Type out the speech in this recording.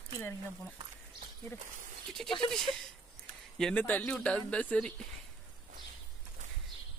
கீழே இறங்கி தான் போகணும். இரு. என்ன தள்ளி விட்டாருந்தா சரி.